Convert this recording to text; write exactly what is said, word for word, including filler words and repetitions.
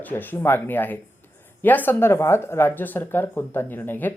अशी मागणी आहे. या संदर्भात राज्य सरकार कोणता निर्णय घेत?